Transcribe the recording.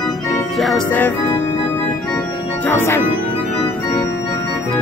Joseph! Joseph!